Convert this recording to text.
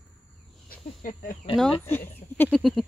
¿No?